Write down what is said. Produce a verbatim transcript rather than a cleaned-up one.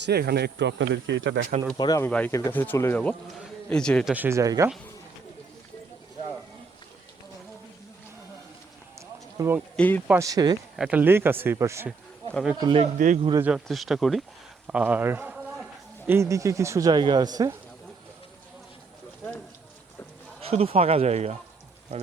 এখানে একটু আপনাদেরকে এটা দেখানোর পরে আমি বাইকের কাছে চলে যাব। এই যে এটা সেই জায়গা, এবং এর পাশে একটা লেক আছে এই পাশে। আমি একটু লেক দিয়ে ঘুরে যাওয়ার চেষ্টা করি। আর এই দিকে কিছু জায়গা আছে, শুধু ফাঁকা জায়গা।